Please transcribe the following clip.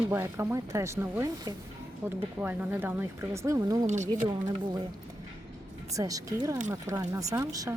Беками теж новинки. От буквально недавно їх привезли, в минулому відео вони були. Це шкіра, натуральна замша.